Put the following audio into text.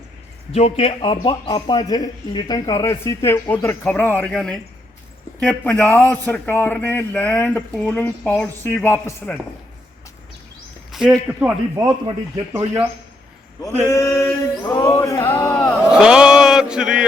جو کہ آپاں ایتھے میٹنگ کر رہے سی تے ادھر خبراں آ رہیاں نیں کہ پنجاب سرکار نے land pooling policy واپس لے لئی۔ ایہہ اک تہاڈی بہت وڈی جت ہوئی آ۔ ست سری۔